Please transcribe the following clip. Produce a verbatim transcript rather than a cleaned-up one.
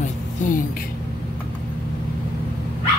I think.